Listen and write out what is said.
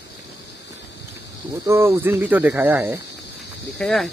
वो तो उस दिन भी तो दिखाया है। दिखाया है।